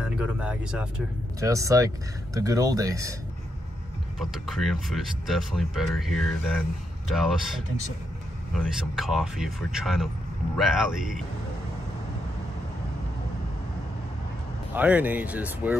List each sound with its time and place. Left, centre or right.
0.0 s speech: centre
4.2 s speech: centre
14.7 s speech: centre